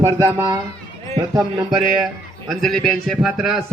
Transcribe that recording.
સ્પર્ધામાં પ્રથમ નંબરે અંજલિબેન શેફાત્રા.